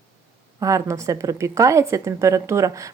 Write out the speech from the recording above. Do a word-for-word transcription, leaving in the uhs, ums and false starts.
Гарно все пропікається, температура.